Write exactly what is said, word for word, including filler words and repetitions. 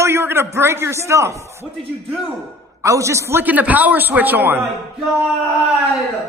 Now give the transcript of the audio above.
You were gonna break your stuff. What did you do? I was just flicking the power switch on. oh My God!